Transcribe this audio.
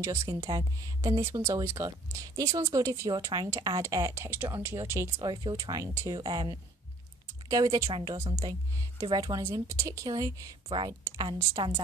Your skin tone, then this one's always good. This one's good if you're trying to add texture onto your cheeks or if you're trying to go with a trend or something. The red one is in particularly bright and stands out.